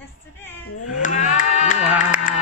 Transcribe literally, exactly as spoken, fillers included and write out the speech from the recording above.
Yes, it is. Wow.